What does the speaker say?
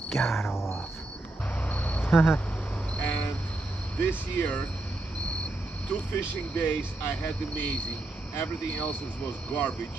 Got off. And this year, 2 fishing days I had amazing. Everything else was garbage.